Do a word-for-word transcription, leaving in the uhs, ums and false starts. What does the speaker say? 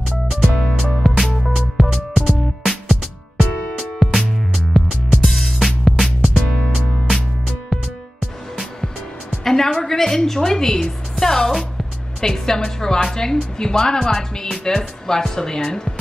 And now we're gonna enjoy these. So, thanks so much for watching. If you wanna watch me eat this, watch till the end.